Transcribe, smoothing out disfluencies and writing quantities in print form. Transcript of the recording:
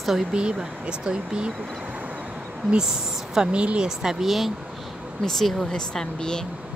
Estoy viva, estoy vivo. Mi familia está bien, mis hijos están bien.